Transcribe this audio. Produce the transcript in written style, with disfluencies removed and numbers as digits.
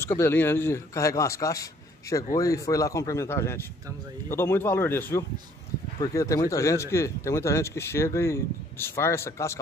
Os cabelinhos ali de carregar umas caixas, chegou e foi lá cumprimentar a gente. Estamos aí. Eu dou muito valor nisso, viu? Porque tem muita gente que chega e disfarça, casca.